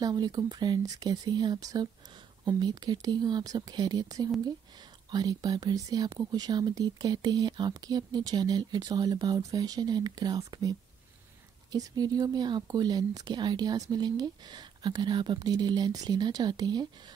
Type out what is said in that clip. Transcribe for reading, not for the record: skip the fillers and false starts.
अस्सलाम फ्रेंड्स, कैसे हैं आप सब। उम्मीद करती हूँ आप सब खैरियत से होंगे और एक बार फिर से आपको खुशामदीद कहते हैं आपके अपने channel it's all about fashion and craft में। इस वीडियो में आपको लेंस के आइडियाज़ मिलेंगे। अगर आप अपने लिए लेंस लेना चाहते हैं।